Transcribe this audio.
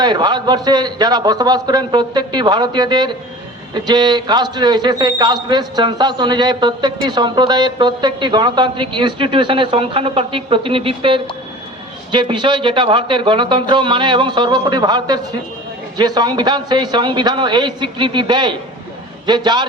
ভারতবর্ষে যারা বসবাস করেন প্রত্যেকটি ভারতীয়দের যে কাস্ট রয়েছে, সেই caste based census অনুযায়ী প্রত্যেকটি সম্প্রদায়ের প্রত্যেকটি গণতান্ত্রিক ইনস্টিটিউশনের সংখ্যানুপাতিক প্রতিনিধিত্বের যে বিষয়, যেটা ভারতের গণতন্ত্র মানে এবং সর্বোপরি ভারতের যে সংবিধান, সেই সংবিধানও এই স্বীকৃতি দেয় যে যার।